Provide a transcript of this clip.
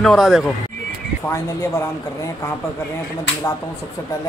हो रहा देखो। फाइनली अब आराम कर रहे हैं। कहाँ पर कर रहे हैं तो मैं मिलाता हूँ सबसे पहले।